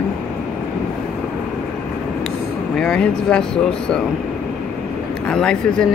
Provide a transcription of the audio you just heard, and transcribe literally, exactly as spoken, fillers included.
We are his vessels, so our life is in